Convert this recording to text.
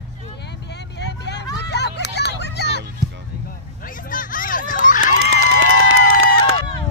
Bien, bien, bien, bien. Good job, good job, good job. Ahí está, ahí está.